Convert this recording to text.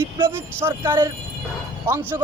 বিপ্লবিক সরকারের অংশ।